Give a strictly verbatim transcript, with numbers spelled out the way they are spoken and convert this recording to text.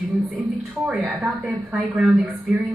Students in Victoria about their playground experience.